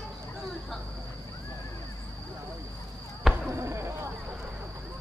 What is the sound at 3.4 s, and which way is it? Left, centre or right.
Arrow, right.